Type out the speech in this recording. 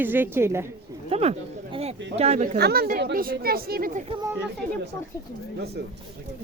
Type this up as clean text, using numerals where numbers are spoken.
JK ile. Tamam. Evet. Gel bakalım. Ama Beşiktaş diye bir takım olmasaydı Portekiz. Nasıl?